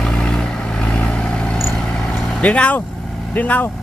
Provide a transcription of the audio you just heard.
ดึงเอา ดึงเอา